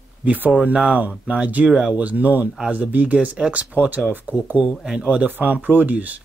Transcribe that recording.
Before now, Nigeria was known as the biggest exporter of cocoa and other farm produce.